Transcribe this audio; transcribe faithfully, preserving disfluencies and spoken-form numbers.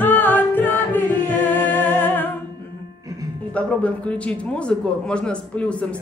Откровением. И попробуем включить музыку, можно с плюсом.